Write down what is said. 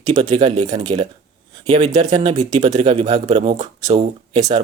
भित्तीपत्रिका लेखन केलं. या विद्यार्थ्यांना भित्तीपत्रिका विभाग प्रमुख सौ SR.